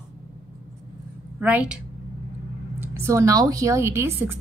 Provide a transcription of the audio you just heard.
Right? So now here it is 6.